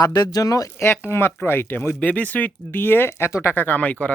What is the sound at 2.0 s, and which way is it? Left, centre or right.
Speech, left.